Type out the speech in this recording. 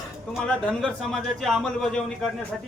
तुम्हाला धनगर समाजाची अंमलबजावणी करण्यासाठी.